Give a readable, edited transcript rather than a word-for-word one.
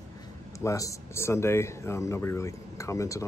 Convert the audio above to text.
Last Sunday, nobody really commented on.